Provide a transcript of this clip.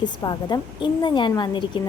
സ്വാഗതം. ഇന്ന് ഞാൻ വന്നിരിക്കുന്നത്